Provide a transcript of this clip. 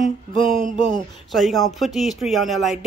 Boom, boom. So you're going to put these three on there like